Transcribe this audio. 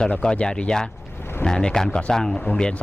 ซอดาเกาะญาริยะห์นะในการก่อสร้างโรงเรียน